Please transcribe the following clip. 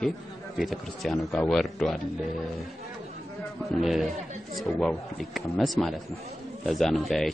ቤተ ክርስቲያኑ ጋር ወርዷል፣ ጽዋው ሊቀመስ ማለት ነው። ለዛ ነው።